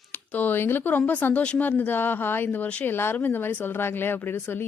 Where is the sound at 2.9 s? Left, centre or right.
Left.